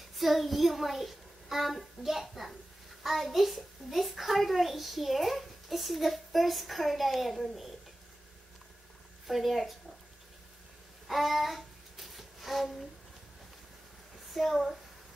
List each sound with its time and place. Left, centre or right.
0.1 s a child's voice: centre
9.3 s a child's voice: centre
11.1 s a sound: centre
14.3 s speech: centre